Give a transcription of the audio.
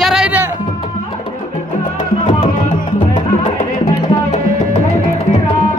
Rey de.